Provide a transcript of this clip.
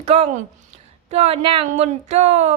กง ทอนางมณโฑ